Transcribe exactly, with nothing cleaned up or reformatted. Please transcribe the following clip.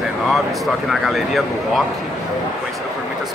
Dezenove, estou aqui na Galeria do Rock, conhecido por muitas